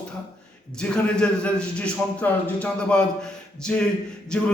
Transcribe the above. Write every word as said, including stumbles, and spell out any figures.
যেখানে যে যে- যে সন্ত্রাস, যে চাঁদাবাজ, যে যেগুলো।